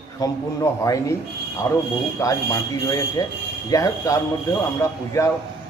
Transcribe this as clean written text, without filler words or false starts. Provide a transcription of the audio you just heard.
সম্পূর্ণ হয়নি, আরও বহু কাজ বাকি রয়েছে। যাই হোক, তার মধ্যেও আমরা পূজা।